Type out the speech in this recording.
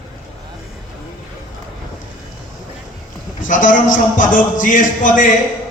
সাধারণ সম্পাদক জিএস পদে।